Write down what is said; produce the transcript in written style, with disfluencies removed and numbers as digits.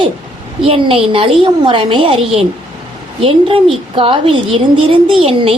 என்னை நலியும் முறைமை அறியேன். என்றும் இக்காவில் இருந்திருந்து என்னை.